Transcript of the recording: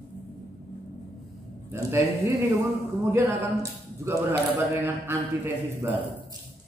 Dan tesis ini kemudian akan juga berhadapan dengan antitesis baru.